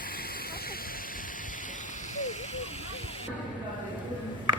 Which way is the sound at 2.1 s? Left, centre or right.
Left.